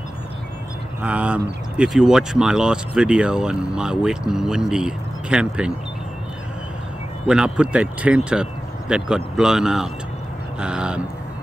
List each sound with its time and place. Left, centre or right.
1.0 s speech: centre
7.2 s speech: centre